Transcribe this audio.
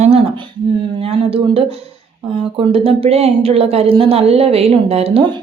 ഉണങ്ങണം. ഞാനതുകൊണ്ട് കൊണ്ടുവന്നപ്പോഴേ അതിനുള്ള കാര്യം, ഇന്ന് നല്ല വെയിലുണ്ടായിരുന്നു.